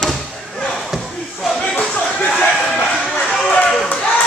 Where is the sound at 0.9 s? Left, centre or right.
Centre.